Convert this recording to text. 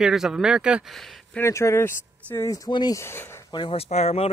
Creators of America, Penetrator Series 20, 20 horsepower motor.